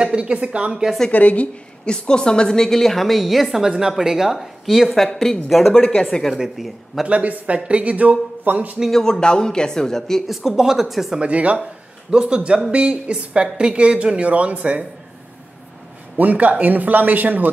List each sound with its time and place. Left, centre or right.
0.0 s a woman's voice: right
1.1 s a woman's voice: left
2.0 s a woman's voice: centre
5.7 s a woman's voice: centre
6.5 s speech: centre
7.1 s a woman's voice: right
8.9 s a woman's voice: centre
10.2 s speech: centre
11.1 s a woman's voice: right
16.2 s a man's voice: right